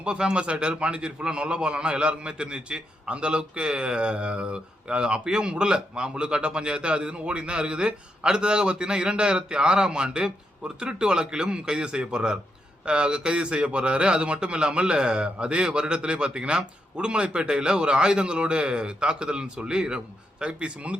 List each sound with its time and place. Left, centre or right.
0.0 s a man's voice: right